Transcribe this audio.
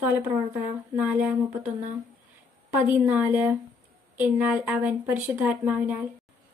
അപ്പോസ്തലപ്രവർത്തകർ 4:31. 14. എന്നാൽ അവൻ പരിശുദ്ധാത്മാവിനാൽ.